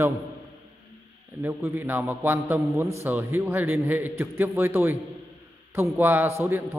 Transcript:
Đồng. Nếu quý vị nào mà quan tâm muốn sở hữu hãy liên hệ trực tiếp với tôi thông qua số điện thoại.